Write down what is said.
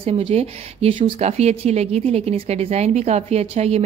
से मुझे ये शूज़ काफ़ी अच्छी लगी थी, लेकिन इसका डिज़ाइन भी काफ़ी अच्छा है। ये।